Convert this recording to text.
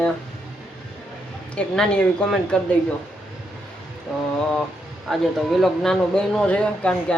એક નાની એવી કોમેન્ટ કરી દેજો. તો આજે તો વિલોગ નાનો બન્યો છે, કારણ કે.